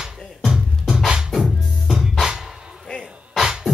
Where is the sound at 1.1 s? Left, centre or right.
Right.